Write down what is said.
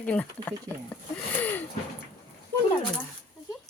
কিনা।